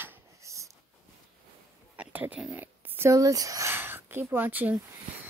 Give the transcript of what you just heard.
I'm touching it. So let's keep watching.